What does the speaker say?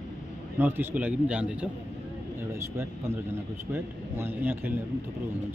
North इस्टको लागि पनि जाँदैछ एउटा स्क्वाड, 15 जनाको स्क्वाड। उहाँ यहाँ खेल्नेहरू पनि थुप्रो हुनुहुन्छ।